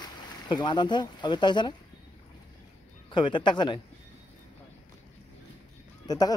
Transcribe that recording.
ធ្វើកុំអានតធ្វើឲ្យវាទៅសិនឃើញវាទៅទឹកសិនទៅទឹក។